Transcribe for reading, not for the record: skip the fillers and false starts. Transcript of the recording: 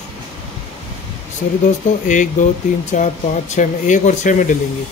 Sorry दोस्तों, 1 2 3 4 5 6 में, 1 और 6 में डलेंगी।